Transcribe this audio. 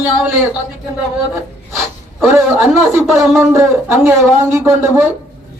சந்திக்கின்ற போது ஒரு அன்னாசி பழம் ஒன்று அங்கே வாங்கி கொண்டு போய்.